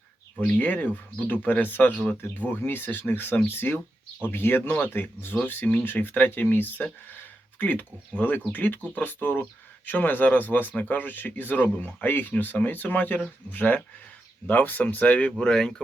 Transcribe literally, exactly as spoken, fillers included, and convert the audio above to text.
Вольєрів буду пересаджувати двохмісячних самців, об'єднувати в зовсім інше, в третє місце, в клітку, велику клітку простору, що ми зараз, власне кажучи, і зробимо. А їхню самицю матір вже дав самцеві буренькому.